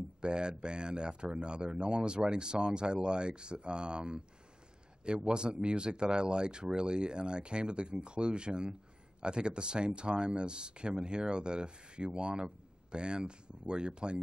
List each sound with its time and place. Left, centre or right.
0.2 s speech: right